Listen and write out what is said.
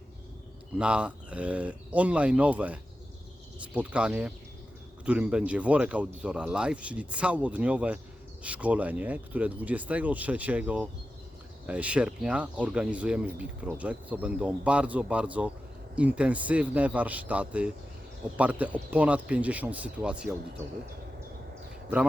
Na online'owe spotkanie, którym będzie Worek Audytora Live, czyli całodniowe szkolenie, które 23 sierpnia organizujemy w Big Project. To będą bardzo, bardzo intensywne warsztaty oparte o ponad 50 sytuacji audytowych. W ramach